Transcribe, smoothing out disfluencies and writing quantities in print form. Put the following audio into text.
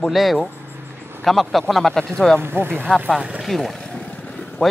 Leo kama kutakuwa na matatizo ya mvuvi hapa Kilwa. Kwa